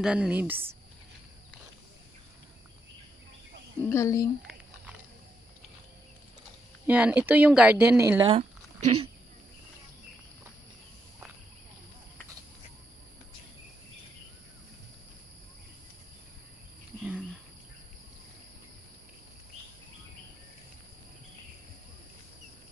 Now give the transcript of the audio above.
Leaves. Ang galing. Yan, ito yung garden nila. Yan.